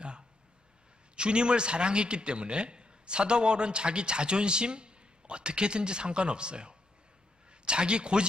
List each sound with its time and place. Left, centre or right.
1.1 s a man's voice: right